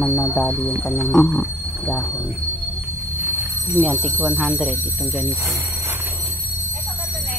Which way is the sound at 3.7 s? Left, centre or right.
Left.